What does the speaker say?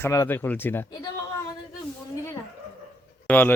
এখন রাতে খুলছি না। এটা বাবা আমাদেরকে মন্দিরে রাখতে হবে। বলো।